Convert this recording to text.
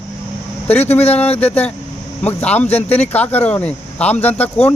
तरी तुम्ही त्यांना देताय. मग आम जनतेने का करावं नाही? आम जनता कोण?